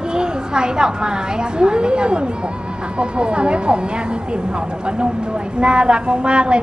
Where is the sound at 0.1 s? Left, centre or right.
Right.